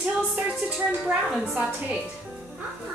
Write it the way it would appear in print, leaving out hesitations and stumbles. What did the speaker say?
Until it starts to turn brown and sauteed.